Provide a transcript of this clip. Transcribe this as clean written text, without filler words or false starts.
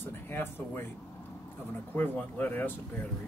Than half the weight of an equivalent lead acid battery.